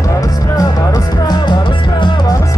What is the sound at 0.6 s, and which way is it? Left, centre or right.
Music, left.